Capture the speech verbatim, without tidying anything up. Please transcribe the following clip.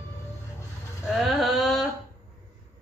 ओहो।